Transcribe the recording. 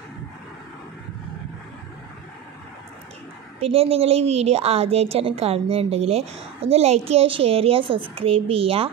പിന്നെ നിങ്ങൾ ഈ വീഡിയോ ആദ്യമായിട്ടാണ് കാണുന്നുണ്ടെങ്കിൽ ഒന്ന് ലൈക്ക് ചെയ്യുക, ഷെയർ ചെയ്യുക, സബ്സ്ക്രൈബ് ചെയ്യുക.